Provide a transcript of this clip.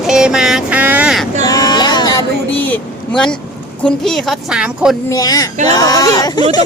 เทมาค่ะ แล้วจะดูดีเหมือนคุณพี่เขาสามคนเนี้ย ก็แล้วบอกว่าพี่หนูต้อง